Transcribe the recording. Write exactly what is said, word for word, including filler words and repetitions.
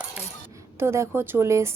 তো দেখো চলে এসেছি।